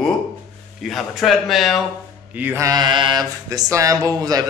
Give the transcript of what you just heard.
You have a treadmill, you have the slam balls over